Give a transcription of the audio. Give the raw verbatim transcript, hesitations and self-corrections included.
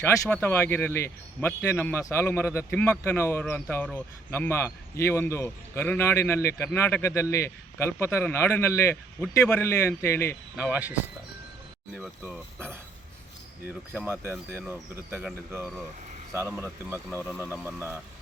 ಶಾಶ್ವತವಾಗಿರಲಿ. ಮತ್ತು ನಮ್ಮ ಸಾಲುಮರದ ತಿಮ್ಮಕ್ಕನವರು ಅಂತವರು ನಮ್ಮ ಈ ಒಂದು ಕರುನಾಡಿನಲ್ಲಿ, ಕರ್ನಾಟಕದಲ್ಲಿ, ಕಲ್ಪತರು ನಾಡಿನಲ್ಲೇ ಹುಟ್ಟಿ ಬರಲಿ ಅಂತೇಳಿ ನಾವು ಆಶಿಸ್ತಾ ಇವತ್ತು ಈ ವೃಕ್ಷಮಾತೆ ಅಂತ ಏನು ಬಿರುದು ತಗೊಂಡಿದ್ರು ಅವರು ಸಾಲುಮರ ತಿಮ್ಮಕ್ಕನವರನ್ನು ನಮ್ಮನ್ನು.